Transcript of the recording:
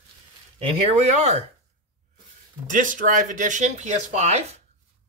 And here we are. Disc Drive Edition, PS5.